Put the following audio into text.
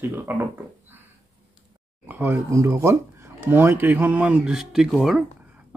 কাট অফটো। হয় বন্ধুসকল, মই কেইখনমান ডিষ্ট্ৰিক্টৰ।